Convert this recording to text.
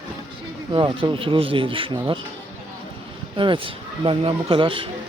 Rahat otururuz diye düşünüyorlar. Evet, benden bu kadar.